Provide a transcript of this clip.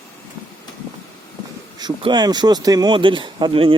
Шукаємо шостий модуль.